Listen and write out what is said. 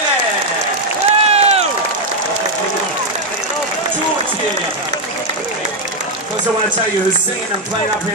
Tutti. First I want to tell you who's singing and playing up here.